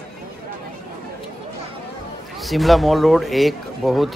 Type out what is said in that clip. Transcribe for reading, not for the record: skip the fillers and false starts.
Shimla mall road एक बहुत